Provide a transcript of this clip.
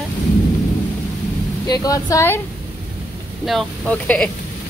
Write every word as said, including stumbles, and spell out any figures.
You gonna go outside? No? Okay.